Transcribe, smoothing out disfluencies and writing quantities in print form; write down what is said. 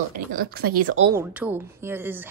And he looks like he's old too. His